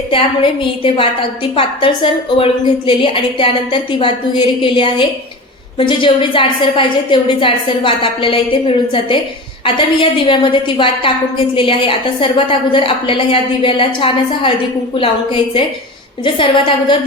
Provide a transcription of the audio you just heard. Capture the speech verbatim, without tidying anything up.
त्यामुळे मी इथे वात अगदी पातळसर वळून घेतलेली आणि त्यानंतर ती वात दुहेरी केली आहे. म्हणजे जेवढी जाडसर पाहिजे तेवढी जाडसर वात आपल्याला इथे मिळून जाते. आता मी या दिव्यामध्ये ती वात टाकून घेतलेली आहे. आता सर्वात अगोदर आपल्याला ह्या दिव्याला छान असं हळदी कुंकू लावून घ्यायचंय. म्हणजे सर्वात अगोदर.